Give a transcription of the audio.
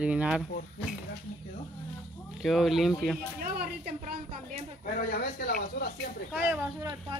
Terminar. Por fin, mira cómo quedó. Quedó limpio. Yo barrí temprano también. Pero ya ves que la basura siempre cae basura al palo.